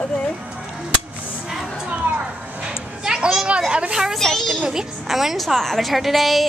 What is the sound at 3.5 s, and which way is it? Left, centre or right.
Speech, right.